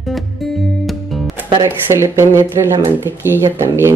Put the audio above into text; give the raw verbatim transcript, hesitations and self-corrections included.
Para que se le penetre la mantequilla también.